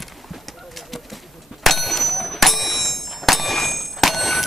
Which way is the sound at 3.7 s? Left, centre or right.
Centre.